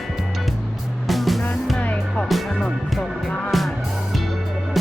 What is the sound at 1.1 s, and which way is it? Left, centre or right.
Music, centre.